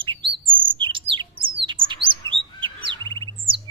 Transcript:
(no speech)